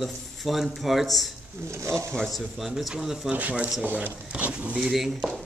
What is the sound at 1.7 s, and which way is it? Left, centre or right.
Speech, right.